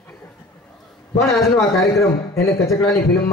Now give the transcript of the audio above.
પણ આજનો આ કાર્યક્રમ એને કચકડાની ફિલ્મમાં.